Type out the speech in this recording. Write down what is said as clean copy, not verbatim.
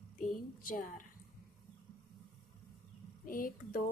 3 4 1 2।